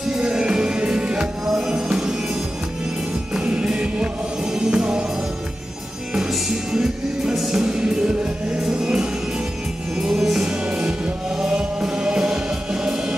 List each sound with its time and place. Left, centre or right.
0.1 s music: centre
3.3 s music: centre
6.7 s music: centre